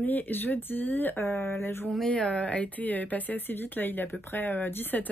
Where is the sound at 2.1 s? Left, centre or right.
Centre.